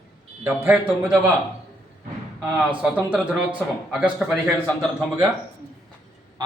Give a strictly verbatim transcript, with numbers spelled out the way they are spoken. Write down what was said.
డెబ్భై తొమ్మిదవ ఆ, స్వతంత్ర దినోత్సవం ఆగస్టు పదిహేను సందర్భముగా.